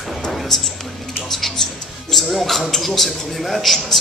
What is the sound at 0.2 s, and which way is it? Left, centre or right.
Music, centre.